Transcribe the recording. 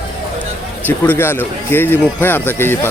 చిక్కుడుకాయలు కేజీ 30, అర్ధ కేజీ.